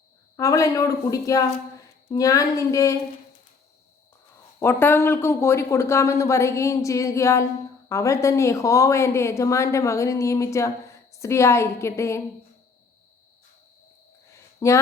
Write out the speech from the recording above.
അവൾ എന്നോട് കുടിക്ക, ഞാൻ നിന്റെ ഒട്ടകങ്ങൾക്കും കോരിക്കൊടുക്കാമെന്ന് പറയുകയും ചെയ്യുകയാൽ അവൾ തന്നെ യഹോവ എന്റെ യജമാന്റെ മകന് നിയമിച്ച സ്ത്രീയായിരിക്കട്ടെ. ഞാൻ.